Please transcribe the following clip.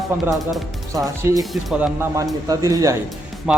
15,631 पदांना मान्यता दिलेली आहे.